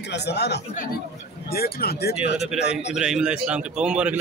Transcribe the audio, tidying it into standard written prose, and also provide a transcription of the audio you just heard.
ये हज़रत इब्राहीम अलैहिस्सलाम के पाँव मुबारक।